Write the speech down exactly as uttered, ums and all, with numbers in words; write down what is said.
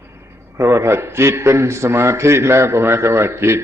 เพราะว่าถ้าจิตเป็นสมาธิแล้วก็หมายความว่าจิต